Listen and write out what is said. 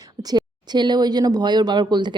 ছেলে ওই জন্য ভয় ওর বাবার কোল থেকে।